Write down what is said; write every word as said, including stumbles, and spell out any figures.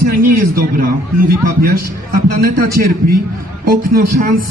Nie jest dobra, mówi papież, a planeta cierpi. Okno szans.